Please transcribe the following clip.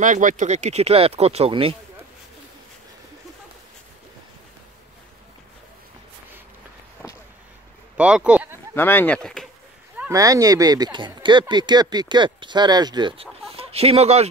Meg vagytok, egy kicsit lehet kocogni. Palkó, na menjetek! Menjél, bébikem! Köpi, köpi, köp, szeresd őt! Simogasd!